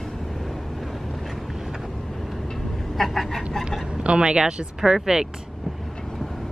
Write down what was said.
Oh my gosh, it's perfect.